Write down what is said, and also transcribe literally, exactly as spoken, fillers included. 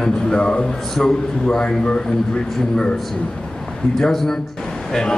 And love, slow to anger and rich in mercy. He does not And.